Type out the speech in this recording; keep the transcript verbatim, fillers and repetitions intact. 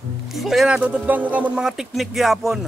So yan, natutudloan ko kamo mga teknik gihapon.